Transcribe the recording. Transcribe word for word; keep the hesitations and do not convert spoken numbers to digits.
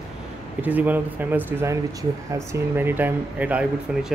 It is one of the famous design which you have seen many times at iWood Furniture.